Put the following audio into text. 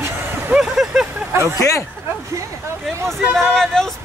É o quê? É o quê? Quem buzinar vai ver os